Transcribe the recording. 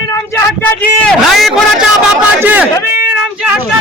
आमच्या हक्काची. नाही कोणाच्या बापाची. जमीन आमच्या हक्काची.